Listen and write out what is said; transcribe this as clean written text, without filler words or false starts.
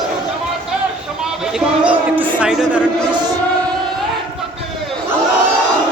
একটু সাইডে দাঁড়ান প্লিজ।